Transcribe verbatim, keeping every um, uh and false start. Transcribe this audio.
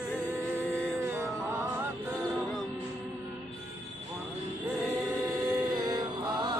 Mataram. Vande.